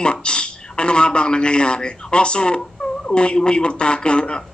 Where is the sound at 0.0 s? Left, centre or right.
Left.